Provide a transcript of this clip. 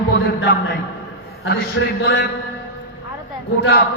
সম্পদের দাম নাই। হাদিস শরীফ বলে গোটা।